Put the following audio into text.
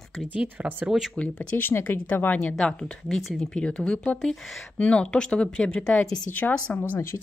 В кредит, в рассрочку или ипотечное кредитование. Да, тут длительный период выплаты, но то, что вы приобретаете сейчас, оно значительно